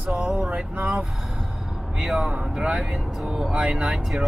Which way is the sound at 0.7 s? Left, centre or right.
Right.